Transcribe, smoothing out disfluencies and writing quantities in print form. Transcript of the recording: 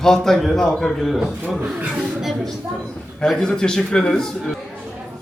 Halktan gelene halka geri ver. Doğru mu? Evet. Herkese teşekkür ederiz.